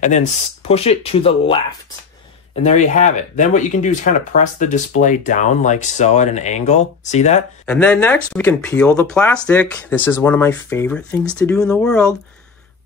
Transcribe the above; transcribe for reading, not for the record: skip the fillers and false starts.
And then push it to the left. And there you have it. Then what you can do is kind of press the display down like so at an angle. See that? And then next we can peel the plastic. This is one of my favorite things to do in the world.